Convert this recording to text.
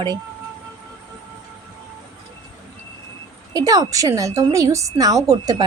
এটা অপশনাল, তোমরা ইউজ নাও করতে পারো।